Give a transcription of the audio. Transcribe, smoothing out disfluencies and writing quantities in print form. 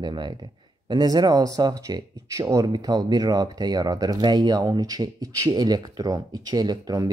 deməkdir. Və nəzərə alsaq ki, iki orbital bir rabitə yaradır və ya 12, 2 elektron, 2 elektron.